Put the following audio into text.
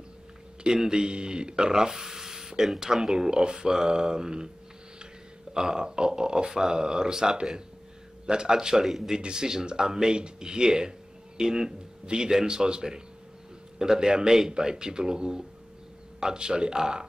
In the rough and tumble of Rusape, that actually the decisions are made here in the then Salisbury, and that they are made by people who actually are